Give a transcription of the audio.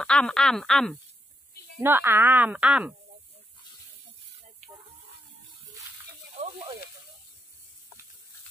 Am, am, am. No, am, am.